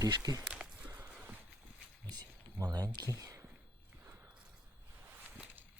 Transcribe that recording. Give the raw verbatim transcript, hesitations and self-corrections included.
Трішки. Ось маленький.